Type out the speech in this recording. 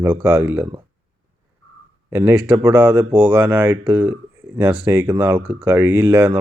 നിങ്ങൾക്കാകില്ലെന്ന്. എന്നെ ഇഷ്ടപ്പെടാതെ പോകാനായിട്ട് ഞാൻ സ്നേഹിക്കുന്ന ആൾക്ക് കഴിയില്ല.